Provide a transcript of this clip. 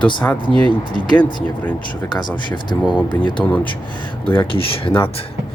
Dosadnie, inteligentnie wręcz wykazał się w tym mową, by nie tonąć do jakiejś nad.